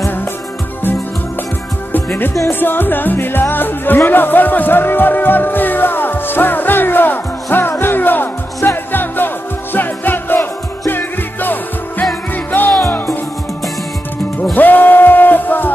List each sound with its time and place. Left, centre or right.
2.6 s music: left
14.5 s music: left